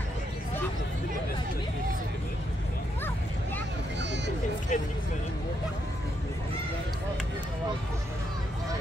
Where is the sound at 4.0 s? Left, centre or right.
Right.